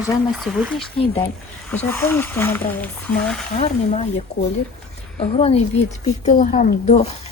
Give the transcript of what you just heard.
Вже на сьогоднішній день вже повністю набрала смак, гарний має колір. Грони від пів кілограм до